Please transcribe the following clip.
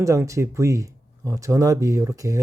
장치 V 전압이 이렇게.